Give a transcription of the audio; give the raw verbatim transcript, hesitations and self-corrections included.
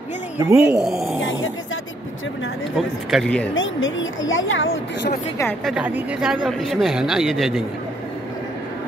ये के साथ एक पिक्चर बना दे। कर लिया। नहीं मेरी या आओ तो का है दादी के साथ। इसमें है ना, ये दे देंगे।